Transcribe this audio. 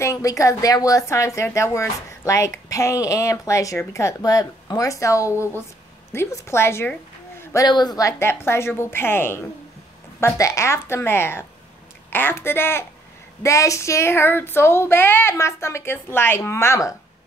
Because there was times there was like pain and pleasure, but more so it was pleasure, but it was like that pleasurable pain. But the aftermath, after that, that shit hurt so bad. My stomach is like, mama.